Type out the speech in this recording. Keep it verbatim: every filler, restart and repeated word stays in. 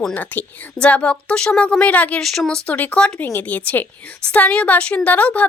পুণ্যার্থী, যা ভক্ত সমাগমের আগের সমস্ত রেকর্ড ভেঙে দিয়েছে। স্থানীয় বাসিন্দারাও।